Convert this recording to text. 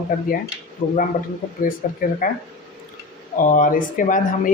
कर दिया है, प्रोग्राम बटन को प्रेस करके रखा है। और इसके बाद हम